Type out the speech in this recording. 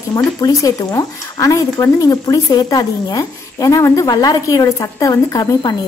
போது புளி சேர்த்துவோம். ஆனால் இதுக்கு வந்து நீங்கள் புளி சேர்த்தாதீங்க. ஏன்னா வந்து வல்லாரக்கீரையோட சத்தை வந்து கம்மி பண்ணி.